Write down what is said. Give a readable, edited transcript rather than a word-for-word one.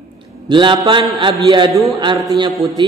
8 abyadu artinya putih.